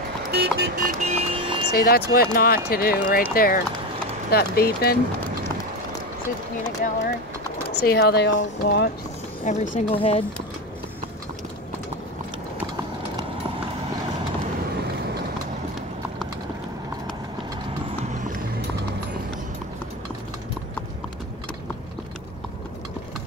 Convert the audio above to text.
See, that's what not to do right there. That beeping. See the peanut gallery? See how they all watch? Every single head.